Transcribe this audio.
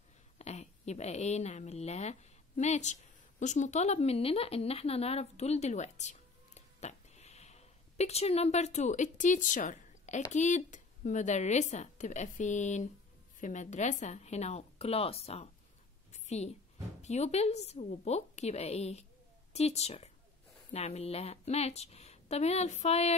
اهي، يبقى إيه؟ نعمل لها ماتش. مش مطالب مننا ان إحنا نعرف دول دلوقتي. طيب، picture number 2، ال teacher، أكيد مدرسة، تبقى فين؟ في مدرسة. هنا اهو class اهو، في pupils و book، يبقى إيه؟ teacher، نعمل لها ماتش. طب هنا ال fire.